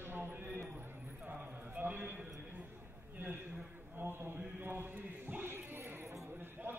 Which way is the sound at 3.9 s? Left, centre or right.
Right.